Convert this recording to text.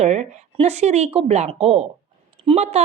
Na si Rico Blanco.